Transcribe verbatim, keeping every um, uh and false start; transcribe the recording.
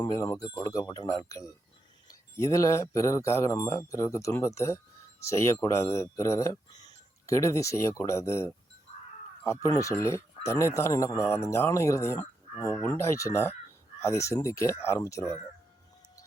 பூமியில் நமக்கு கொடுக்கப்பட்ட நாட்கள். இதில் பிறருக்காக நம்ம பிறருக்கு துன்பத்தை செய்யக்கூடாது, பிறரை கெடுதி செய்யக்கூடாது அப்படின்னு சொல்லி தன்னைத்தான் என்ன பண்ணுவாங்க, அந்த ஞான இருதயம் உண்டாயிடுச்சுன்னா அதை சிந்திக்க ஆரம்பிச்சிருவாங்க.